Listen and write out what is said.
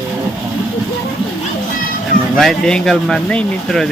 Wide એંગલમાં નહીં મિત્રો.